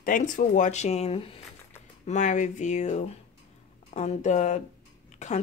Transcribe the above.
Thanks for watching my review on the